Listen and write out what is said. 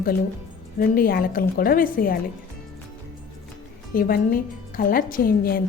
2 యాలకులను కూడా వేసేయాలి. ఇవన్నీ కలర్ చేంజ్ అయ్యేంత.